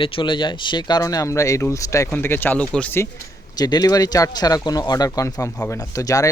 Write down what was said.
চলে যায়। সে কারণে আমরা এই রুলসটা এখন থেকে চালু করছি যে ডেলিভারি চার্জ ছাড়া কোনো অর্ডার কনফার্ম হবে না। তো যারা